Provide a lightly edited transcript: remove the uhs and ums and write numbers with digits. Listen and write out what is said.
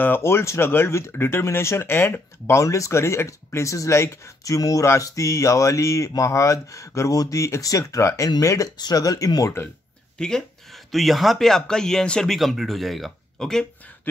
Old struggled with determination and boundless courage at places like Chimur, Ashti, Yawali, Mahad, Gargoti etcetera and made struggle immortal. ठीक है, तो यहां पे आपका ये आंसर भी कंप्लीट हो जाएगा। ओके, तो।